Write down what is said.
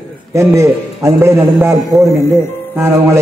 என்று அதன்படி நடந்தால் போதும் என்று நான் உங்களை.